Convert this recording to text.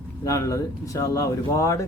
ഇതാണുള്ളത്. ഇൻഷാ അല്ലാഹ് ഒരുപാട്.